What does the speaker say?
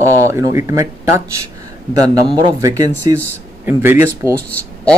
it may touch the number of vacancies in various posts.